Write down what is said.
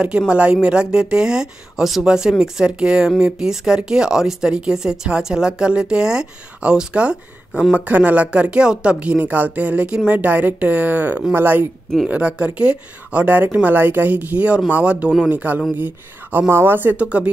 करके मलाई में रख देते हैं और सुबह से मिक्सर के में पीस करके और इस तरीके से छाछ अलग कर लेते हैं और उसका मक्खन अलग करके और तब घी निकालते हैं। लेकिन मैं डायरेक्ट मलाई रख करके और डायरेक्ट मलाई का ही घी और मावा दोनों निकालूंगी। और मावा से तो कभी।